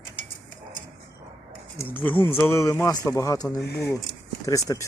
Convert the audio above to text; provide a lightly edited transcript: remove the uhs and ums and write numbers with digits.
В двигун залили масло, багато не було. 350.